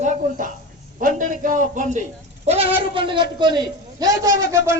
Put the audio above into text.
కాకుండా బండిని బండి 16 బండి కట్టుకొని ఏదో ఒక బండి.